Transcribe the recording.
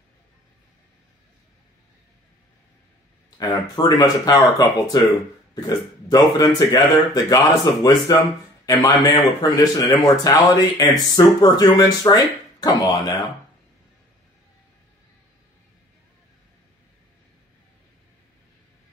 And I'm pretty much a power couple too, because both of them together, the goddess of wisdom and my man with premonition and immortality and superhuman strength. Come on now.